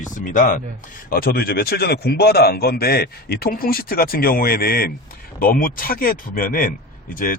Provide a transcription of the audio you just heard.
있습니다. 네. 저도 이제 며칠 전에 공부하다 안 건데 이 통풍 시트 같은 경우에는 너무 차게 두면은 이제